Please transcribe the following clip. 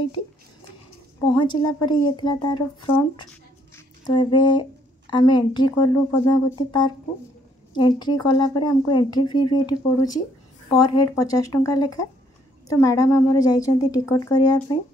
ଏଇଠି ପହଞ୍ଚିଲା ପରେ ଇଏ ଥିଲା ତା'ର ଫ୍ରଣ୍ଟ। ତ ଏବେ ଆମେ ଏଣ୍ଟ୍ରି କଲୁ ପଦ୍ମାବତୀ ପାର୍କକୁ। ଏଣ୍ଟ୍ରି କଲା ପରେ ଆମକୁ ଏଣ୍ଟ୍ରି ଫି ବି ଏଠି ପଡ଼ୁଛି ପର୍ ହେଡ଼୍ 50 ଟଙ୍କା ଲେଖା। ତ ମ୍ୟାଡ଼ାମ୍ ଆମର ଯାଇଛନ୍ତି ଟିକଟ୍ କରିବା ପାଇଁ।